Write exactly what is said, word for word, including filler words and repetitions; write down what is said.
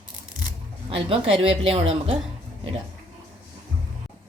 അല്പം കരുവേപ്പിലയും കൂടെ നമുക്ക് ഇടാം.